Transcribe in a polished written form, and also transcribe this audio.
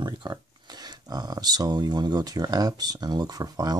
Memory card. So you want to go to your apps and look for file.